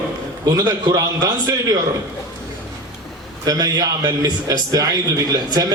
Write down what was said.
Bunu da Kur'an'dan söylüyorum. Femen ya'mel estaizu billah. Femen.